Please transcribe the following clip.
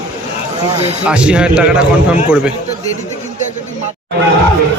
80,000 টাকাটা কনফার্ম করবে।